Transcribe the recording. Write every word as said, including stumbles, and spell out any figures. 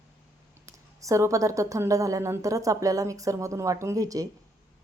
सर्व पदार्थ थंड झाल्यानंतरच आपल्याला मिक्सरमधून वाटून घ्यायचे.